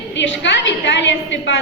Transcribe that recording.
Ріжка Віталія Степановича.